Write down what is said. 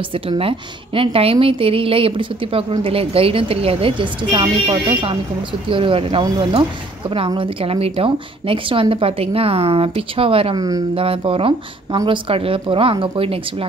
யோசிச்சுட்டு இருந்தேன். ஏன்னா டைமே தெரியல, எப்படி சுற்றி பார்க்கணும்னு தெரியல, கைடும் தெரியாது. ஜஸ்ட்டு சாமி பார்த்தோம், சாமி கும்பிட்டு சுற்றி ஒரு ரவுண்ட் வந்தோம். அதுக்கப்புறம் நாங்களும் வந்து கிளம்பிட்டோம். நெக்ஸ்ட் வந்து பார்த்திங்கன்னா பிச்சாவரம் தான் போகிறோம், மாங்க்ரோஸ் காட்டில் போகிறோம். அங்கே போய் நெக்ஸ்ட்.